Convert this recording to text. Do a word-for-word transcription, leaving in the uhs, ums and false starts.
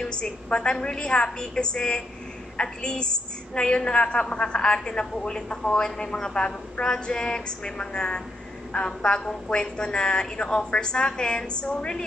Music. But I'm really happy kasi at least ngayon nakaka makakaarte na po ulit ako and may mga bagong projects, may mga um, bagong kwento na ino-offer sa akin. So really.